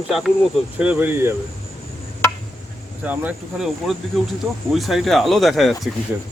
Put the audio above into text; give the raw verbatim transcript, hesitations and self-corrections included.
চাকুর মতো ছেড়ে বেরিয়ে যাবে। আচ্ছা, আমরা একটুখানি উপরের দিকে উঠি তো, ওই সাইডে আলো দেখা যাচ্ছে কিসের।